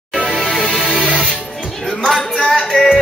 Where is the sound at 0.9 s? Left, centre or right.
Left.